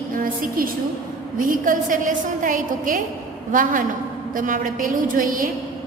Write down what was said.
શીખીશું. વ્હીકલ્સ એટલે શું થાય? તો કે વાહનો. તો એમાં આપણે પેલું જોઈએ.